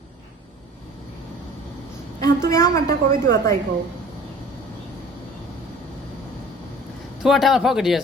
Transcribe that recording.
এখন তুমি আমারটা কবে দিবা তাই কও। তোমারটা আমার পকেটে আছে।